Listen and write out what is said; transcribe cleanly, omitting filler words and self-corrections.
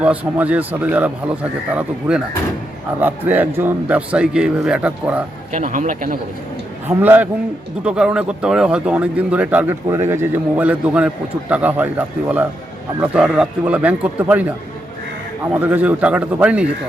বা সমাজের সাথে যারা ভালো থাকে তারা তো ঘুরে না। আর রাত্রে একজন ব্যবসায়ীকে এইভাবে অ্যাটাক করা। কেন হামলা কেন করেছে? হামলা এখন দুটো কারণে করতে পারে। হয়তো অনেক দিন ধরে টার্গেট করে রেখেছে যে মোবাইলের দোকানে প্রচুর টাকা হয় রাত্রিবেলা। আমরা তো আর রাত্রিবেলা ব্যাংক করতে পারি না, আমাদের কাছে ওই টাকাটা তো বাড়ি নিয়ে যেতে হয়।